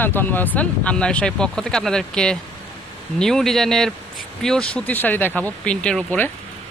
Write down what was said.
তন্ময় হোসেন, আন্নার শাড়ির পক্ষ থেকে আপনাদেরকে নিউ ডিজাইনের পিওর সুতির শাড়ি দেখাবো প্রিন্টের উপরে।